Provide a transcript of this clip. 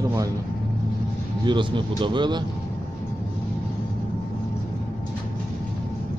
Нормально. Вірус ми подавили.